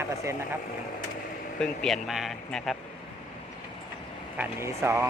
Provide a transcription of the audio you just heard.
5%นะครับ เพิ่งเปลี่ยนมานะครับ คันนี้